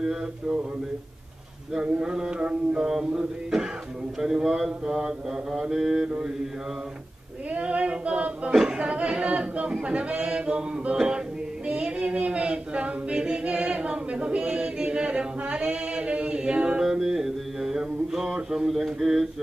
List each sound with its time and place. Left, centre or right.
0.0 s mantra: centre
1.8 s singing: centre
2.9 s mantra: centre
7.5 s singing: right
16.8 s mantra: centre